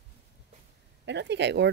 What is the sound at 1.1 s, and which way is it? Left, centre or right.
Speech, right.